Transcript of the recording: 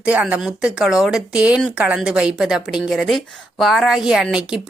அந்த முத்துக்களோடு தேன் கலந்து வைப்பது அப்படிங்கிறது வாராகி அன்னைக்கு.